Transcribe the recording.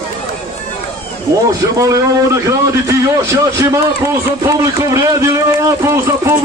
Možemo li ovo nagraditi još jačim aplauzom publikom? Vrijedi li ovo aplauz za publiku?